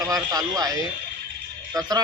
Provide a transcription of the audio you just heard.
चालू आहे. कचरा.